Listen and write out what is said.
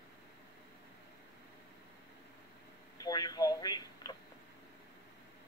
Before you call me.